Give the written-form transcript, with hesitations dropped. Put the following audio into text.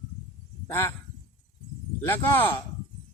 นะฮะ แล้วก็